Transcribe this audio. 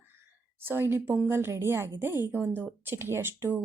So ಇಲ್ಲಿ pongal ready ಆಗಿದೆ. ಈಗ ಒಂದು ಚಿಟಿಕೆಯಷ್ಟು.